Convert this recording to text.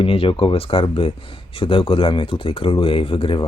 Poniedziałkowe skarby, siodełko dla mnie tutaj króluje i wygrywa.